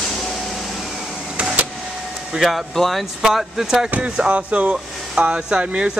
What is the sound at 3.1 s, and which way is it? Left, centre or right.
Speech, centre.